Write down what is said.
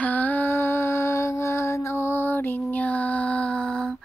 향한 어린 양.